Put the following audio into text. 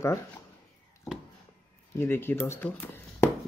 ये देखिए दोस्तों।